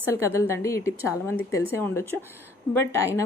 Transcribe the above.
అస్సలు కదలదండి. ఈ టిప్ చాలామందికి తెలిసే ఉండొచ్చు, బట్ అయినా.